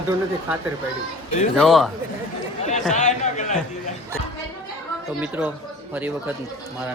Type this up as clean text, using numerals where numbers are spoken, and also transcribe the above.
નથી, ખાતર પડ્યું. જો તો મિત્રો, ફરી વખત મારા.